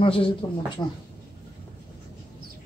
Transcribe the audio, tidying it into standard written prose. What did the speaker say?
No necesito mucho.